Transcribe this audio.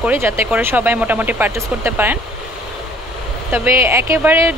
করি যাতে করে সবাই মোটামুটি পারচেস করতে পারেন। তবে একেবারে